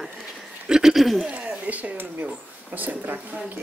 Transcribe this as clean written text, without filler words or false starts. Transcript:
Deixa eu no meu concentrar aqui.